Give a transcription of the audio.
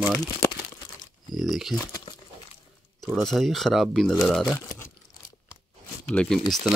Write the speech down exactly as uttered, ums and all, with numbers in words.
माल ये देखें, थोड़ा सा ये ख़राब भी नज़र आ रहा है, लेकिन इस तरह।